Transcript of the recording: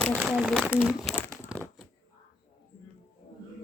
Arkadaşlar bekleyin.